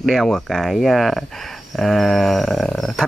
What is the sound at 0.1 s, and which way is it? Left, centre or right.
Speech, centre.